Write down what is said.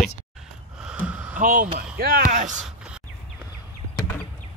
Oh my gosh!